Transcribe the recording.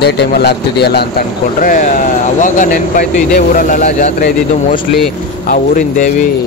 ಟೈಮಲ್ಲಿ ಆಗ್ತಿದೆಯಲ್ಲ ಅಂತ ಅಂದ್ಕೊಂಡ್ರೆ ಅವಾಗ ನೆನಪಾಯ್ತು, ಇದೇ ಊರಲ್ಲೆಲ್ಲ ಜಾತ್ರೆ ಇದ್ದಿದ್ದು, ಮೋಸ್ಟ್ಲಿ ಆ ಊರಿನ ದೇವಿ.